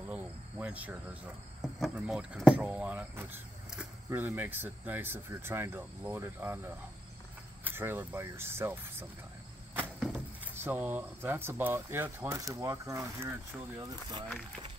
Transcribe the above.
Little winch here. There's a remote control on it, which really makes it nice if you're trying to load it on the trailer by yourself sometime. So that's about it. Why don't you walk around here and show the other side.